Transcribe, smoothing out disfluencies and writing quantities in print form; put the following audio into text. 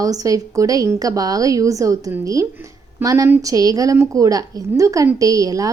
House wife కూడా ఇంకా బాగా యూజ్ అవుతుంది. మనం చేయగలము కూడా. ఎందుకంటే ఎలా.